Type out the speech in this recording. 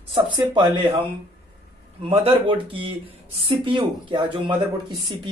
सबसे पहले हम मदरबोर्ड की सीपीयू, क्या जो मदरबोर्ड की सीपीयू।